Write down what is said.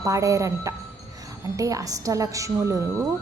కాపాడారంట. అంటే అష్టలక్ష్ములు.